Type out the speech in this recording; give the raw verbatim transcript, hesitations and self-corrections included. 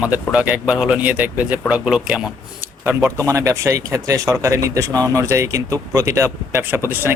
আমাদের প্রোডাক্ট একবার হলো নিয়ে দেখবে যে প্রোডাক্টগুলো কেমন। কারণ বর্তমানে ব্যবসায়িক ক্ষেত্রে সরকারের নির্দেশনা অনুযায়ী কিন্তু প্রতিটা ব্যবসা প্রতিষ্ঠানে।